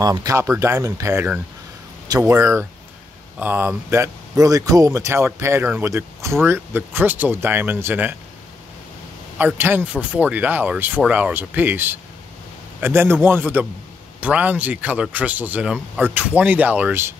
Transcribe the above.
Copper diamond pattern, to where that really cool metallic pattern with the crystal diamonds in it are 10 for $40, $4 a piece. And then the ones with the bronzy color crystals in them are $20.